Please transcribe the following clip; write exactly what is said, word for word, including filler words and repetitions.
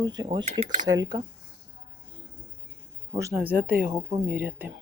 Друзі, ось X L. Можна взяти його поміряти.